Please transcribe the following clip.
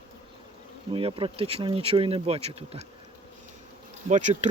Ну, я практично нічого і не бачу тут. Бачу.